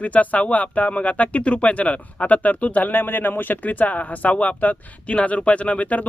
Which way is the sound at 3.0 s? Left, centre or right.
Left.